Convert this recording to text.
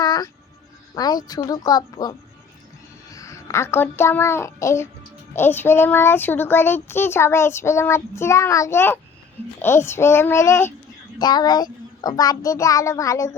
মানে শুরু করবো। এখন তো আমার স্প্রে মারা শুরু করে দিচ্ছি। সবাই স্প্রে মারছিলাম আগে, স্প্রে মেরে তারপর ও বার্থডেতে আরো ভালো।